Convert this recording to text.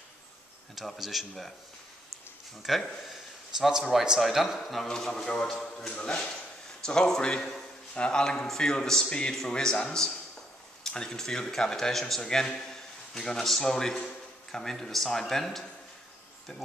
Into our position there. Okay, so that's the right side done. Now we'll have a go at doing the left. So hopefully Alan can feel the speed through his hands and he can feel the cavitation. So again, we're going to slowly come into the side bend. A bit more.